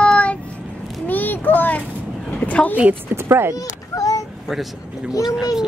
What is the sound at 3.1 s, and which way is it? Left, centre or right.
Speech, right.